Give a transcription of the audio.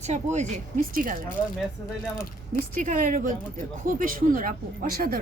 আচ্ছা আপু, ওই যে মিষ্টি কালার, মিষ্টি কালারের খুবই সুন্দর আপু, অসাধারণ।